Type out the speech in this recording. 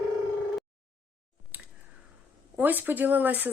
Ось поділилася.